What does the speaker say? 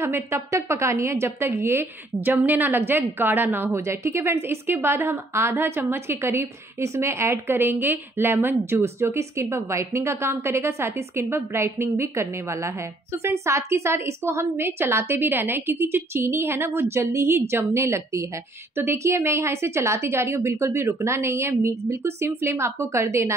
हमें तब तक पकानी है जब तक ये जमने ना लग जाए, गाढ़ा ना हो जाए। ठीक है फ्रेंड्स, इसके बाद हम आधा चम्मच के करीब इसमें ऐड करेंगे लेमन जूस, जो कि स्किन पर वाइटनिंग का काम करेगा, साथ ही स्किन पर ब्राइटनिंग भी करने वाला है। तो फ्रेंड्स साथ ही साथ इसको हमें चलाते भी रहना है, क्योंकि जो चीनी है ना वो जल्दी ही जमने लगती है। तो देखिए मैं यहाँ इसे चलाती जा रही हूँ, बिल्कुल भी रुकना नहीं है, बिल्कुल सिम फ्लेम आपको कर देना।